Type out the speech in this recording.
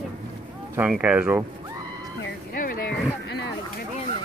Tongue casual. Here, get over there. I know, you want to be in there.